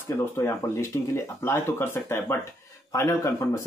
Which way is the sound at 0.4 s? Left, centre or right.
Left.